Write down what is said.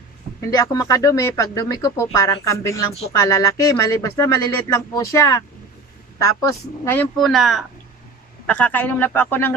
Hindi ako makadumi. Pag dumi ko po, parang kambing lang po kalalaki. Basta maliliit lang po siya. Tapos, ngayon po na nakakainom na po ako ng